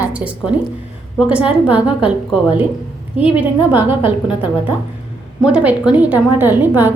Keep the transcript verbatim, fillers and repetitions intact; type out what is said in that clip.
Add చేసుకొని ఒకసారి బాగా కలుపుకోవాలి. ఈ విధంగా బాగా కలుపుకున్న తర్వాత మూత పెట్టుకొని ఈ టమాటాలని బాగా.